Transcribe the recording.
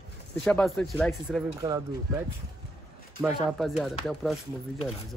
Deixa bastante like, se inscreve no canal do Pet. Marcha, rapaziada. Até o próximo vídeo. É nóis.